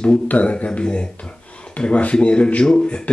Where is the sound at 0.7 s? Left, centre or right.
Left.